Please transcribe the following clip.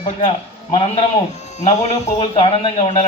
మనందరము నవ్వులు పువ్వులతో ఆనందంగా ఉండాలి.